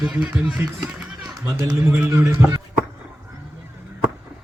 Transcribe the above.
കൂറ്റൻ സിക്സ് മതിലിന് മുകളിലൂടെ.